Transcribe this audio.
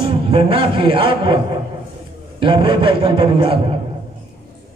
Drenaje, agua, la red de alcantarillado.